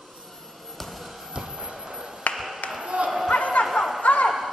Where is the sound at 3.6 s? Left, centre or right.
Left.